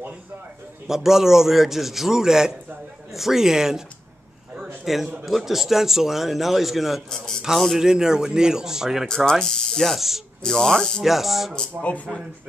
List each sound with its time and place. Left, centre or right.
0.8 s a man's voice: centre
4.8 s a man's voice: centre
7.1 s speech: centre
7.8 s a man's voice: centre
9.0 s speech: centre
9.8 s a man's voice: centre
10.4 s speech: centre
11.1 s a man's voice: centre
11.8 s speech: left